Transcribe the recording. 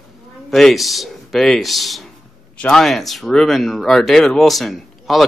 Base, base. Giants, Ruben or David Wilson.